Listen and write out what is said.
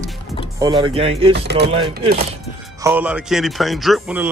Whole lot of gang ish, no lame ish. Whole lot of candy paint drip when the